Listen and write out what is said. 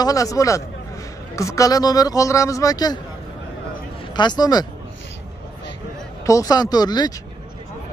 Xolasi bo'ladi. Qiziqqanlar nomerni qoldiramizmi, aka? Qaysi nomer? 94lik.